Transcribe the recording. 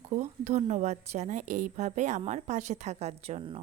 ধন্যবাদ জানাই এইভাবে আমার পাশে থাকার জন্য।